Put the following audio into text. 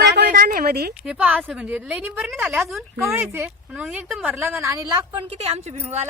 कवळे दाणे मध्ये. हे पहा, असं म्हणजे लई निब्बर नाही झाले अजून, कवळेच आहे. पण मग एकदम भरला ना. आणि लाख पण किती आमच्या भुईमुगाला.